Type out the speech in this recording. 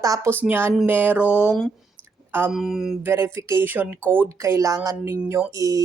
Tapos niyan, merong verification code kailangan ninyong.